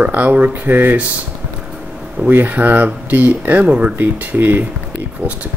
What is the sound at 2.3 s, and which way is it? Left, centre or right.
Speech, right.